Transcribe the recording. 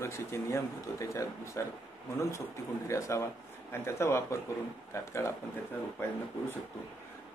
सुरक्षेचे नियम घेतो त्याच्यानुसार म्हणून सोबती कोणतरी असावा आणि त्याचा वापर करून तात्काळ आपण त्याच्यावर उपाययोजना करू शकतो.